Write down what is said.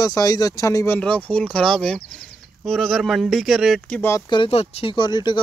का साइज़ अच्छा नहीं बन रहा, फूल ख़राब है। और अगर मंडी के रेट की बात करें तो अच्छी क्वालिटी का।